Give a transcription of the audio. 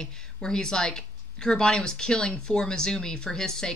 where he's like, Kurobane was killing for Mizumi for his sake.